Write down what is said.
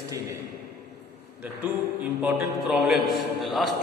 The two important problems, the last.